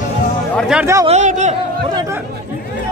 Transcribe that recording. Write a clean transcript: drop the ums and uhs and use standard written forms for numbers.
हट जा, हट जा, ओए, हट, हट।